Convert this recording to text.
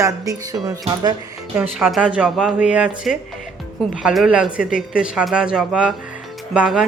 চারদিক সাদা সাদা জবা হয়ে আছে, খুব ভালো লাগছে দেখতে সাদা জবা বাগান।